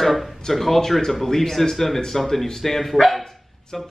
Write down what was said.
It's a culture, it's a belief system, it's something you stand for, it's something.